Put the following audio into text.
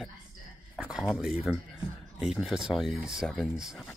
I can't leave them, even for size 7s.